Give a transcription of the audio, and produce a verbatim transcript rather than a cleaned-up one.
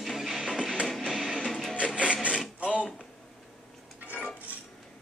Home.